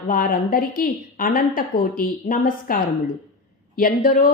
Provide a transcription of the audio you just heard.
వారందరికీ అనంతకోటి నమస్కారములు. ఎందరో.